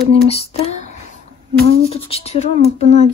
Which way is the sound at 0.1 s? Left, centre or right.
Left.